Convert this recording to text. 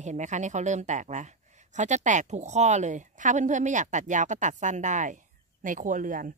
เห็นไหมคะนี่เขาเริ่มแตกแล้วเขาจะแตกทุกข้อเลยถ้าเพื่อนๆไม่อยากตัดยาวก็ตัดสั้นได้ ในครัวเรือน